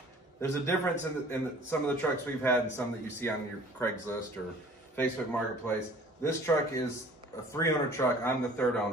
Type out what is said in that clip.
There's a difference in some of the trucks we've had and some that you see on your Craigslist or Facebook Marketplace. This truck is a three-owner truck. I'm the third owner.